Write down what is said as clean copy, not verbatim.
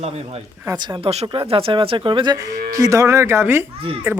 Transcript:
ভাই। আচ্ছা, দর্শকরা যাচাই বাছাই করবে যে কি ধরনের গাভী এর।